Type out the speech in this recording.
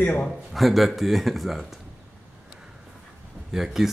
Lá. Do ET, exato. E aqui.